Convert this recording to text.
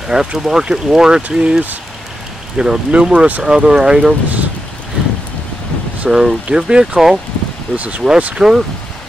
Aftermarket warranties, you know, numerous other items. So give me a call. This is Russ Kerr.